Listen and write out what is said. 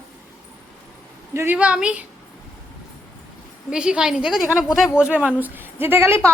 যদি বা আমি বেশি খাইনি। দেখো যেখানে কোথায় বসবে মানুষ, যেতে গেলেই।